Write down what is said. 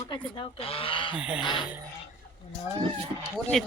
কাছে দাও।